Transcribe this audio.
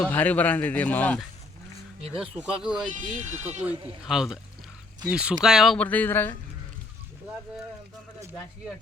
ಭಾರಿ ಬರಂತಿದೆ ಮಾವಂದ. ಇದು ಸುಖಕ್ಕೂ ಐತಿ, ದುಃಖಕ್ಕೂ ಐತಿ. ಹೌದು. ಈ ಸುಖ ಯಾವಾಗ ಬರ್ತೈತಿ ಇದ್ರಾಗ? ಇದ್ರಾಗ ಅಂತಂದ್ರೆ ಬ್ಯಾಸ್ಗಿ.